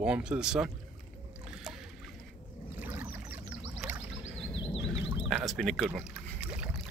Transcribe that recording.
Warmth of the sun. That has been a good one.